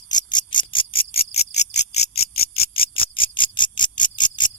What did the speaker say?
(no speech)